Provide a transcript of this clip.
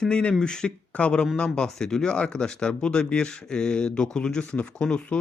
Şimdi yine müşrik kavramından bahsediliyor. Arkadaşlar bu da bir 9. sınıf konusu.